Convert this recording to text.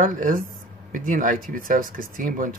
Is مدينا IT بتساوي 16.